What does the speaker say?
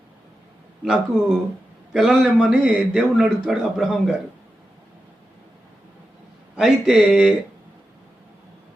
నాకు పిల్లల్ని ఇమ్మని దేవుణ్ణి అడుగుతాడు అబ్రహాం గారు. అయితే.